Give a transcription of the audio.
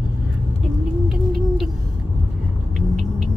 Ding ding ding ding ding. Ding ding ding.